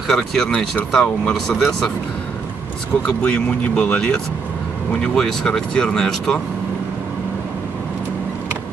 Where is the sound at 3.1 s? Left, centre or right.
Centre.